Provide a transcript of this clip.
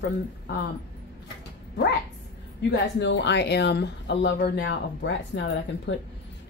From Bratz. You guys know I am a lover now of Bratz, now that I can put